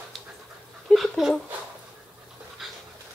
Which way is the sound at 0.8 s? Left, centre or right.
Centre.